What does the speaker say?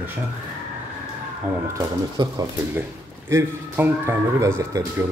Yerləşən hamam otağı mətbəx kafelli. Ev tam təmirli vəziyyətdədir.